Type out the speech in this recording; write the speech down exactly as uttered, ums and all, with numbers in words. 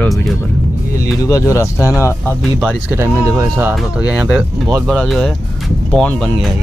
Video पर। ये लीरू का जो रास्ता है ना, अभी बारिश के टाइम में देखो ऐसा हालत हो गया। यहाँ पे बहुत बड़ा जो है पॉन्ड बन गया है।